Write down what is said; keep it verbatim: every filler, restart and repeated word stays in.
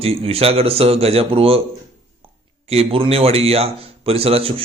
विशाळगडसह गजापूर व केबुर्णेवाडी या परिसरात.